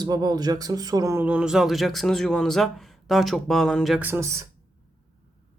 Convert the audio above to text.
Baba olacaksınız. Sorumluluğunuzu alacaksınız. Yuvanıza daha çok bağlanacaksınız.